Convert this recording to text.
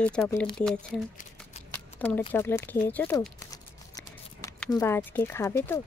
Chocolate দিয়েছে। তোমরা chocolate খেয়েছো তো? বা আজকে খাবে তো?